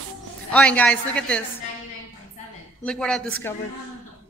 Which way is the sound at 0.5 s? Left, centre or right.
Centre.